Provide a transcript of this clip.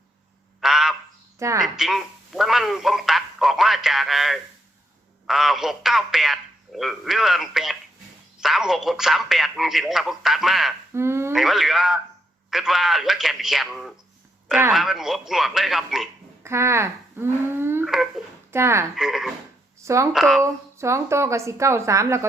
ครับ จ้า ที่จริงมันผมตัดออกมาจาก698หรือ836 638จริงๆนะครับผมตัดมา ให้มันเหลือคิดว่าเหลือแขนแขน จ้า ว่ามันหมวกหวกเลยครับนี่ ค่ะ จ้า สองตัว สองตัวก็สิ93แล้วก็